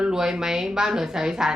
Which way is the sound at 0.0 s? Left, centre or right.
Centre.